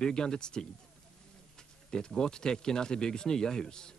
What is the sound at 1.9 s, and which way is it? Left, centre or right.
Speech, centre.